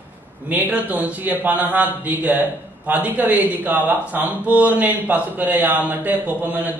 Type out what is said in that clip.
metre 350ක් දිග පදික වේදිකාවක් සම්පූර්ණයෙන් පසු කර යාමට කොපමණ